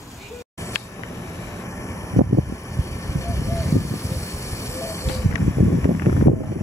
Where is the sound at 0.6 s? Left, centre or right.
Left.